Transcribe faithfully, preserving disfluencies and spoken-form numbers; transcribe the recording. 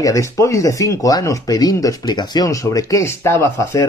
Despois de cinco anos pedindo explicación sobre que estaba a facer.